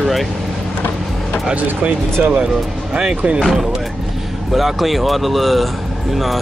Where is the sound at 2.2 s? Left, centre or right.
Right.